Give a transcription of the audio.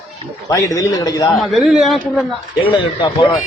Packet வெளியில கிடைக்குதா? ஆமா, வெளியில ஏன் கொடுறாங்க? எங்க எடுத்தா போறோம்?